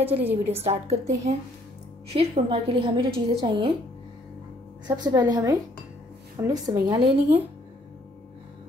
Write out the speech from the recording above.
चलिए video start करते हैं। शीर खुरमा के लिए हमें जो चीज़ें चाहिए, सबसे पहले हमने सेवइयाँ लेनी है।